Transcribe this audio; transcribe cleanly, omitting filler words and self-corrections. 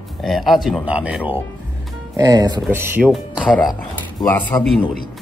アジのなめろう、それから塩辛、わさび海苔。